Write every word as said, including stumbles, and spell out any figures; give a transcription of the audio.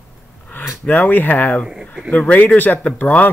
Now we have the Raiders at the Broncos.